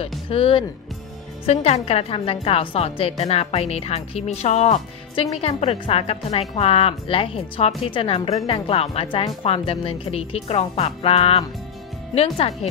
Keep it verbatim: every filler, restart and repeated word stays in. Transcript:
กิดขึ้น ซึ่งการกระทำดังกล่าวส่อเจตนาไปในทางที่ไม่ชอบจึงมีการปรึกษากับทนายความและเห็นชอบที่จะนำเรื่องดังกล่าวมาแจ้งความดำเนินคดีที่กองปราบปราม เนื่องจากเห็น